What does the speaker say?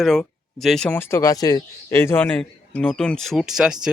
যেই সমস্ত গাছে এই ধরনের নতুন শুটস আসছে।